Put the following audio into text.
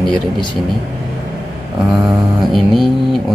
Sendiri di sini. Ini.